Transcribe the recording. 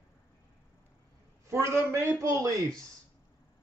For the Maple Leafs,